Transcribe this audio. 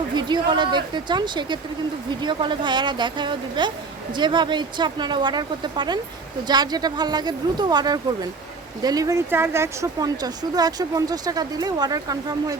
Video কলে দেখতে চান, সেক্ষেত্রে কিন্তু ভিডিও কলে ভাইয়ারা দেখায়ও দিবে। যেভাবে ইচ্ছা আপনারা অর্ডার করতে পারেন। তো যার যেটা ভালো লাগে দ্রুত অর্ডার করবেন। ডেলিভারি চার্জ 150, শুধু 150 টাকা দিলে অর্ডার কনফার্ম হয়ে।